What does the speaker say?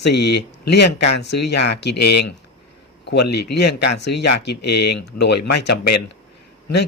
4. เลี่ยงการซื้อยากินเอง ควรหลีกเลี่ยงการซื้อยากินเองโดยไม่จำเป็น เนื่อง